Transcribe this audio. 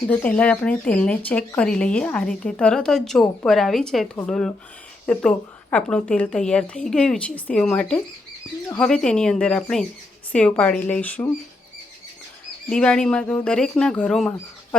તો પહેલાં આપણે તેલને ચેક કરી લઈએ. આ રીતે તરત જ જો ઉપર આવી જાય થોડો, તો આપણું તેલ તૈયાર થઈ ગયું છે સેવ માટે. હવે તેની અંદર આપણે સેવ પાડી લઈશું. દિવાળીમાં તો દરેકના ઘરોમાં.